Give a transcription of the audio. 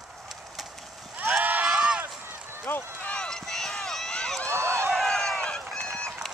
Go.